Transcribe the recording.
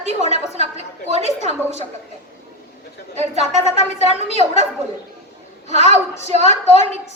होण्यापासून आपले कोणीच थांबवू शकत नाही. तर जाता जाता मित्रांनो, मी एवढंच बोलेल, हा उच्च तो निच्च.